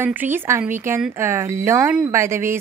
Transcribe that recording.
Countries, and we can learn by the ways.